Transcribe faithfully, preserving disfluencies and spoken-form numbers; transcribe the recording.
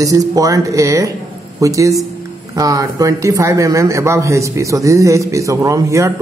This is point A, which is uh, twenty-five millimeters above H P. So this is H P. So from here to